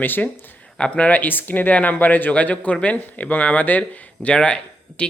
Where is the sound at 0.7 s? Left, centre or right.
Left.